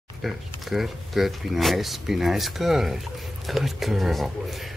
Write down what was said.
Good, good, good. Be nice, be nice. Good. Good girl.